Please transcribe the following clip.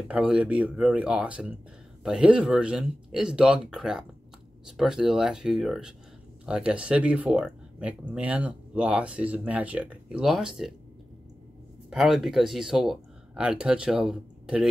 Probably would be very awesome. But his version is dog crap, especially the last few years. Like I said before, McMahon lost his magic. He lost it. Probably because he's so out of touch of today's.